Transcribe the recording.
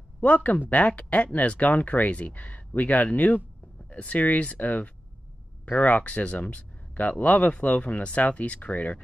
Welcome back. Etna's gone crazy. We got a new series of paroxysms. Got lava flow from the southeast crater.